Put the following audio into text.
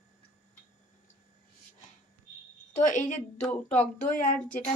তো এই যে টক দই আর যেটা।